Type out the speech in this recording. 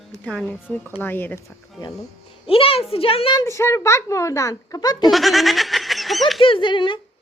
Bir tanesini kolay yere saklayalım. İrem, camdan dışarı bakma oradan. Kapat gözlerini. Kapat gözlerini.